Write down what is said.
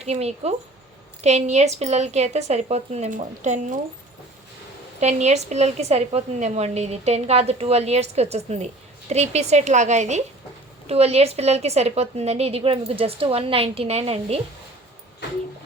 మీకు 10 ఇయర్స్ పిల్లలకి అయితే సరిపోతుందేమో. 10 ఇయర్స్ పిల్లలకి సరిపోతుందేమో అండి. ఇది 10 కాదు, 12 ఇయర్స్కి వచ్చేస్తుంది. Three piece set లాగా ఇది 12 ఇయర్స్ పిల్లలకి సరిపోతుందండి. ఇది కూడా మీకు జస్ట్ 199 అండి.